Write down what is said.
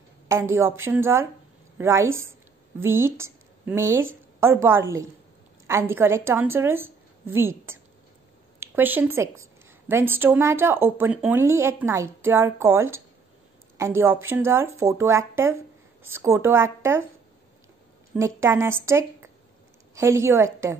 And the options are rice, wheat, maize or barley. And the correct answer is wheat. Question 6. When stomata open only at night, they are called? And the options are photoactive, scotoactive, nyctinastic, helioactive.